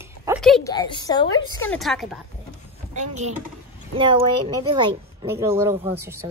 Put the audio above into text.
Okay, guys, so we're just gonna talk about this. Okay. No, wait, maybe like make it a little closer so.